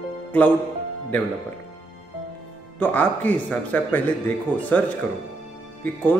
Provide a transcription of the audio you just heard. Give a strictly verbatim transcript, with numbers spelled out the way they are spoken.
Cloud developer. तो आपके हिसाब से आप पहले देखो, सर्च करो कि कौन।